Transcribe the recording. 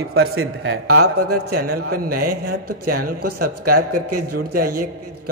प्रसिद्ध है। आप अगर चैनल पर नए हैं तो चैनल को सब्सक्राइब करके जुड़ जाइए।